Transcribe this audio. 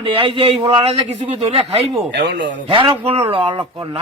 এই যে এই হোলাটা যে কিছু কিছু ধরে খাইবো, এরকম কোনো লক্ষণ।